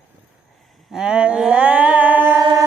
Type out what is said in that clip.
Hala.